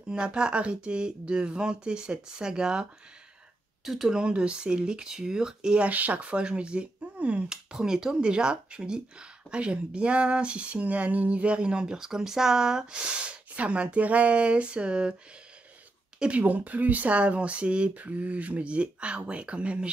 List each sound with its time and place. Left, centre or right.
0.1 s speech: centre
3.8 s speech: centre
4.1 s speech: centre
5.9 s speech: right
7.7 s speech: centre
16.2 s speech: right